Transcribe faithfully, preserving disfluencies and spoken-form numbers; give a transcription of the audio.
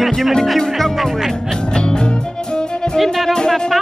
Give me the cue to come over here. It's not on my phone.